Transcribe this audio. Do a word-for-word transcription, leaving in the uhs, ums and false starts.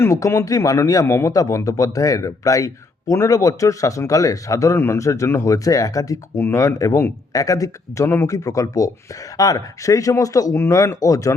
মুখ্যমন্ত্রী মাননীয়া মমতা বন্দ্যোপাধ্যায়ের প্রায় পনেরো বছর শাসনকালে সাধারণ মানুষের জন্য হয়েছে একাধিক উন্নয়ন এবং একাধিক জনমুখী প্রকল্প। আর সেই সমস্ত উন্নয়ন ও জন।